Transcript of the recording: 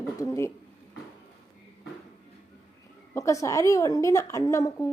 చెబుతుంది. ఒకసారి వండిన అన్నముకు.